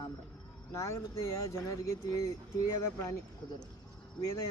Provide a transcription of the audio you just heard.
ನಾಗರಿಕತೆಯ ಜನರಿಗೆ ತಿಳಿಯದ ಪ್ರಾಣಿ. ಕುದುರೆ. ವೇದ.